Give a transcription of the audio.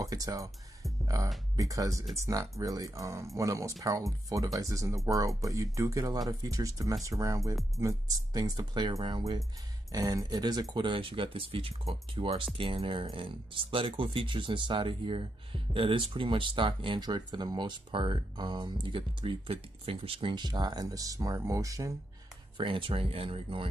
Oukitel, because it's not really one of the most powerful devices in the world, but you do get a lot of features to mess around with, things to play around with, and it is a cool device. You got this feature called QR scanner and just a lot of cool features inside of here. It is pretty much stock Android for the most part. You get the 350 finger screenshot and the smart motion for answering and ignoring.